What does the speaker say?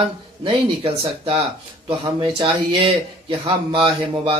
नहीं निकल सकता। तो हमें चाहिए कि हम माह मुबारक।